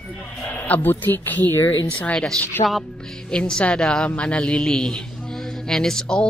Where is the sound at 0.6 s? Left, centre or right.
Left.